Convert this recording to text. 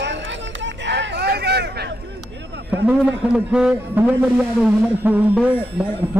Tamil மக்களுக்கு சுயமரியாதை உணர்ச்சி உண்டு.